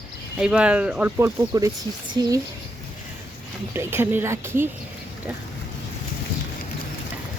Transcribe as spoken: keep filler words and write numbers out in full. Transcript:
এবার অল্প অল্প করে ছিঁড়ছি। আমটা এখানে রাখি। এটা।